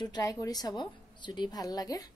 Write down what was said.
Try কৰি চাব যদি ভাল লাগে।